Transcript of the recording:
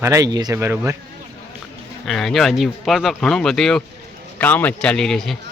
ભરાઈ ગયું છે બરોબર. અને જો હજી ઉપર તો ઘણું બધું એવું કામ જ ચાલી રહ્યું છે.